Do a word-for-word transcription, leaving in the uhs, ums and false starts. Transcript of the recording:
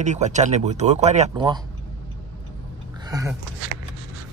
Đi quả chân này buổi tối quá đẹp đúng không?